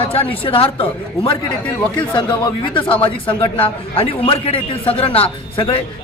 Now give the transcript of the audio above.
च्या निषेधार्थ उमरखेड येथील वकील संघ व विविध सामाजिक संघटना आणि उमरखेड येथील सगळ्यांना सगळे.